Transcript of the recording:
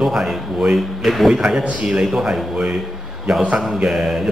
都係會，你每睇一次，你都係會有新嘅一。